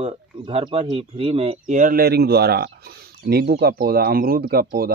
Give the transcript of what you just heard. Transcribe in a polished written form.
घर पर ही फ्री में एयर लेयरिंग द्वारा नींबू का पौधा, अमरूद का पौधा।